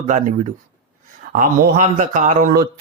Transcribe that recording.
దాన్ని విడు. ఆ మోహాంధకారంలో.